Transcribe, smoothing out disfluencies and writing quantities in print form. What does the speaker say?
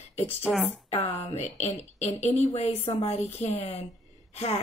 It's just in any way somebody can hack.